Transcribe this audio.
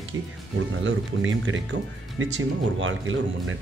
உங்களுக்கு நல்ல ஒரு புண்ணியம் கிடைக்கும். நிச்சயமாக ஒரு வாழ்க்கையில் ஒரு முன்னேற்றம்.